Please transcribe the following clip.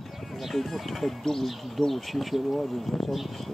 Dacă îi mort pe două, două, cinci ori, sau.